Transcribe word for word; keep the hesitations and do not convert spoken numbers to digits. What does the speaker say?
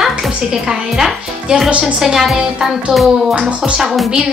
Pues sí que caerán. Ya os los enseñaré tanto, a lo mejor si hago un vídeo.